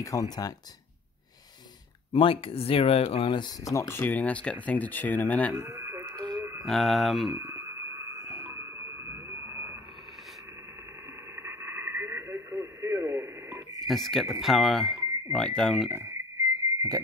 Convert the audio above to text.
Contact. Mic 0, well, it's not tuning. Let's get the thing to tune a minute. Let's get the power right down. I'll get